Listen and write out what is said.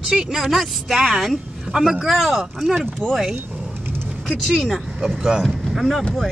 No, not Stan. I'm a girl. I'm not a boy. Katrina. I'm not a boy.